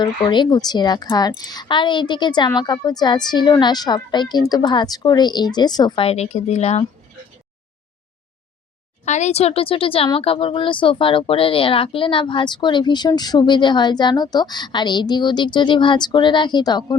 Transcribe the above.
করে গুছিয়ে রাখার। আর এইদিকে জামা কাপড় যা ছিল না সবটাই কিন্তু ভাঁজ করে এই যে সোফায় রেখে দিলাম। আর এই ছোট ছোট জামা কাপড়গুলো সোফার ওপরে রাখলে না ভাঁজ করে ভীষণ সুবিধে হয় জানো তো। আর এদিক ওদিক যদি ভাঁজ করে রাখি তখন।